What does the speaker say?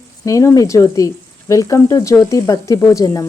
నేను మీ జ్యోతి. Welcome to జ్యోతి భక్తి భోజనం.